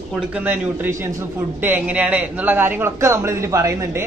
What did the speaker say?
കൊടുക്കുന്ന nutritions, food എങ്ങനെയാണ് എന്നുള്ള കാര്യങ്ങളൊക്കെ നമ്മൾ ഇതിൽ പറയുന്നുണ്ട്.